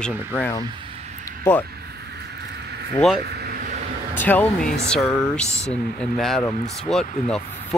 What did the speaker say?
Underground. But what, tell me, sirs and madams, what in the